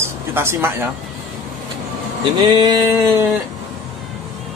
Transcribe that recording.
Kita simak ya. Ini.